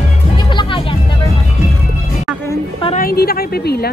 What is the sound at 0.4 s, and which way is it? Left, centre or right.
Music, centre.